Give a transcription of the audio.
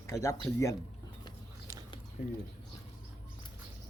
ขยับเขยื้อน